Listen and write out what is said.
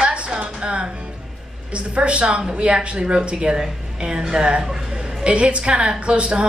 Last song is the first song that we actually wrote together, and it hits kind of close to home.